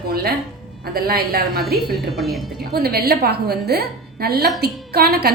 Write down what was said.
இருக்கும்ல, அதெல்லாம் இல்லாத மாதிரி ஃபில்டர் பண்ணி எடுத்துக்கலாம். இப்போ இந்த வெள்ளை பாகு வந்து நல்லா திக்கான.